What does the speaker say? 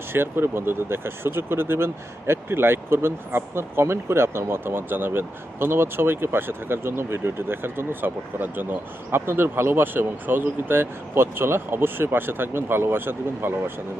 Share করে বন্ধুদের দেখার সুযোগ করে দেবেন, একটি লাইক করবেন, আপনার কমেন্ট করে আপনার মতামত জানাবেন। ধন্যবাদ সবাইকে পাশে থাকার জন্য, ভিডিওটি দেখার জন্য, সাপোর্ট করার জন্য। আপনাদের ভালোবাসা এবং সহযোগিতায় পথ চলা, অবশ্যই পাশে থাকবেন, ভালোবাসা দিবেন, ভালোবাসা নেবেন।